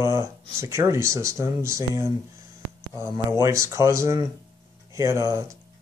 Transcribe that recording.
security systems, and my wife's cousin had a